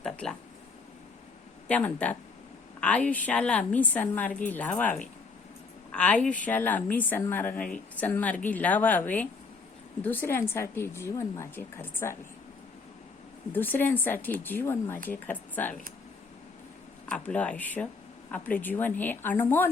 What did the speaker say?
भारतातला. त्या म्हणतात, आयुष्याला मी सन्मार्गी लावावे, आयुष्याला मी सन्मार्गी लावावे, दुसऱ्यांसाठी जीवन माझे खर्चावे, दुसऱ्यांसाठी जीवन माझे खर्चावे. आपलं आयुष्य, आपलं जीवन हे अनमोल.